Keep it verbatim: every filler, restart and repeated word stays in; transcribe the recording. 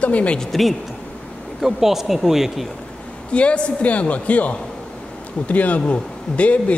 Também mede trinta. O que eu posso concluir aqui, galera? Que esse triângulo aqui, ó, o triângulo D B